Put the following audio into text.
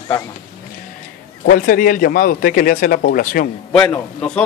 Fantasma. ¿Cuál sería el llamado usted que le hace a la población? Bueno, nosotros.